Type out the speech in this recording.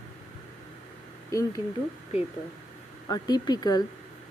ink into paper. A typical